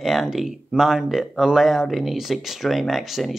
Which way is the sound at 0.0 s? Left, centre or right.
Centre.